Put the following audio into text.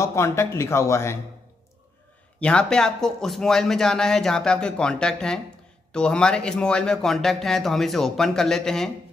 Contact लिखा हुआ है। यहाँ पे आपको उस मोबाइल में जाना है जहाँ पे आपके कॉन्टैक्ट हैं। तो हमारे इस मोबाइल में कॉन्टैक्ट हैं तो हम इसे ओपन कर लेते हैं।